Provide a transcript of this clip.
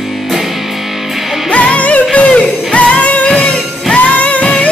And maybe, maybe, maybe.